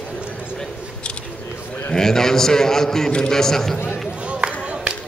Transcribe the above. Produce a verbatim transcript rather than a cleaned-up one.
And also Alpi Mendoza.